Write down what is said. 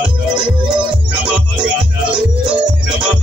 Sina mama ganda. Sina mama.